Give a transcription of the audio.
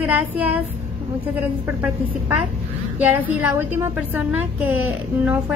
Gracias, muchas gracias por participar. Y ahora sí, la última persona que no fue